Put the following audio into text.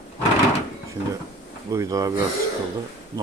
Şimdi bu vidalar biraz sıkıldı.